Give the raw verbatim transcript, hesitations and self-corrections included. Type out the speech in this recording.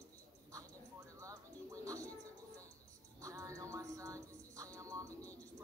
In it for the love and you in this shit to be famous. Nine on my side, guess they say I'm on a dangerous.